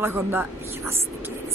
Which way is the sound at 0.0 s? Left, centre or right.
Centre.